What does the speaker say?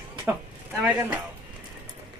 Tama kan.